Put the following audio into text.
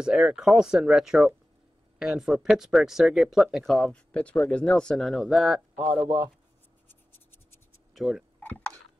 Erik Karlsson retro. And for Pittsburgh, Sergei Plotnikov. Pittsburgh is Nilsson, I know that. Ottawa, Jordan.